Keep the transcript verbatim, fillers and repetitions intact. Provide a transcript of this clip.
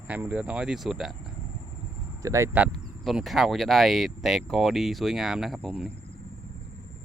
ให้มันเหลือน้อยที่สุดอ่ะ จะได้ตัดต้นข้าวก็จะได้แตกกอดีสวยงามนะครับผมนี่